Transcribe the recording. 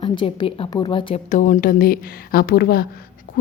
అని చెప్పి అపూర్వ చెప్తూ ఉంటుంది. అపూర్వ.